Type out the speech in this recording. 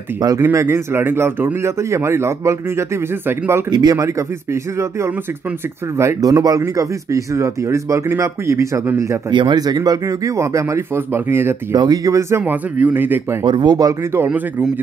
है। बालकनी में again sliding glass door मिल जाता है। ये हमारी लास्ट बालकनी हो जाती है, विशेष सेकंड बालकनी भी हमारी काफी स्पेशियस हो जाती है, almost 6.6 feet wide. दोनों बालकनी काफी स्पेशियस हो जाती है और इस बालकनी में आपको ये भी साथ में मिल जाता है। ये हमारी सेकंड बालकनी होगी, वहाँ पे हमारी फर्स्ट बालकनी आ जाती है। डॉगी की वजह से हम वहाँ से व्यू नहीं देख पाए और वो बालकनी तो ऑलमोस्ट एक रूम।